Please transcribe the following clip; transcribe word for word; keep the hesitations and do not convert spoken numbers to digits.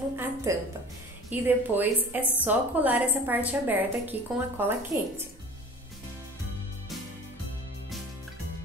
A tampa. E depois é só colar essa parte aberta aqui com a cola quente.